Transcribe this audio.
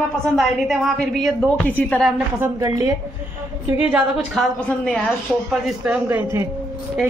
पसंद आए नहीं थे वहाँ, फिर भी ये दो किसी तरह हमने पसंद कर लिए, क्योंकि ज़्यादा कुछ खास पसंद नहीं आया शॉप पर जिस पे हम गए थे। एक।